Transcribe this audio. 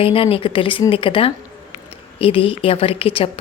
అయినా నీకు తెలిసింది కదా, ఇది ఎవరికీ చెప్ప.